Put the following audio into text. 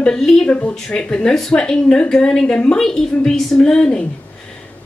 Unbelievable trip with no sweating, no gurning, there might even be some learning.